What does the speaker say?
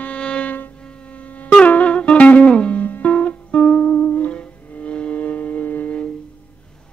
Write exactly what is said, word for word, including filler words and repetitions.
(no speech)